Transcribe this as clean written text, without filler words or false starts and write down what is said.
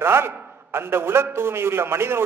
அந்த உள தூய்மையுள்ள மனிதனுடைய